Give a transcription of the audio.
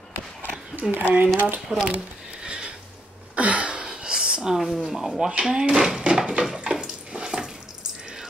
Okay, now to put on some washing.